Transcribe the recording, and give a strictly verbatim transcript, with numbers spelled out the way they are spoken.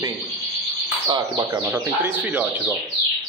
Ah, que bacana, já tem três filhotes, ó.